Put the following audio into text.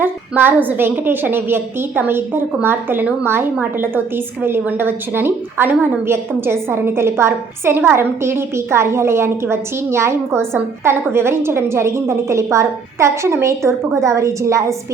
మారోజు వెంకటేష్ అనే వ్యక్తి తమ ఇద్దరు కుమార్తెలను మాయమాటలతో తీసుకువెళ్లి ఉండవచ్చునని అనుమానం వ్యక్తం చేశారని తెలిపారు. శనివారం టీడీపీ కార్యాలయానికి వచ్చి న్యాయం కోసం తనకు వివరించడం జరిగిందని తెలిపారు. తక్షణమే తూర్పుగోదావరి జిల్లా ఎస్పీ.